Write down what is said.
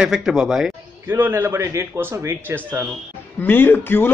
Effect బాబాయ్. క్యూలో నిలబడే డేట్ కోసం వెయిట్ చేస్తాను. మీరు క్యూలో.